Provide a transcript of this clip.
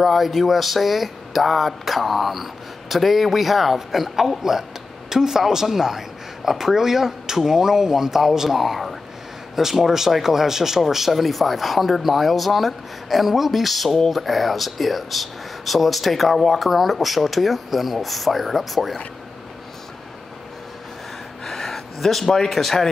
rideusa.com. Today we have an outlet 2009 Aprilia Tuono 1000R. This motorcycle has just over 7,500 miles on it and will be sold as is. So let's take our walk around it, we'll show it to you, then we'll fire it up for you. This bike has had